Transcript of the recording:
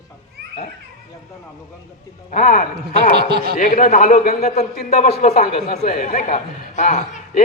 हा? हा, एकदा नालो गंगात आणि तीनदा बसलो सांगत, असं आहे नाही का? हा.